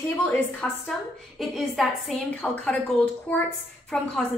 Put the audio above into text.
Table is custom. It is that same Calcutta gold quartz from